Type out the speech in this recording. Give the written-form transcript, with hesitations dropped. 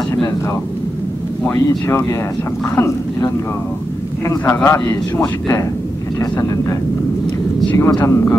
하시면서 뭐 이 지역에 참 큰 이런 그 행사가 이 추모식 때 됐었는데 지금은 참 그.